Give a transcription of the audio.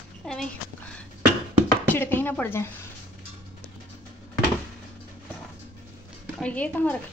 नहीं झिड़के ही ना पड़ जाए। और ये कहाँ रख?